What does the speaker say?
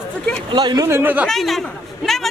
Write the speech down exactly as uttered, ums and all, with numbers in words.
ल हिँड्नु न, हिँड्नु।